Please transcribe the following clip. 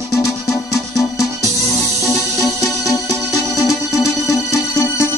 (no speech)